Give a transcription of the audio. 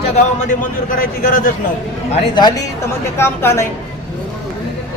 गावामध्ये मंजूर करायची गरजच नव्हती आणि झाली तर मग ते काम का नाही?